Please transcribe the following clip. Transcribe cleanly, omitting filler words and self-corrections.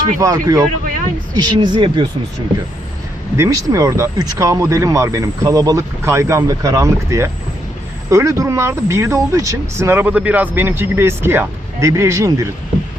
Hiçbir farkı yok. Çünkü arabayı aynı sürüyor. İşinizi yapıyorsunuz çünkü. Demiştim ya orada 3K modelim var benim. Kalabalık, kaygan ve karanlık diye. Öyle durumlarda birde olduğu için sizin arabada biraz benimki gibi eski ya. Debriyajı indirin.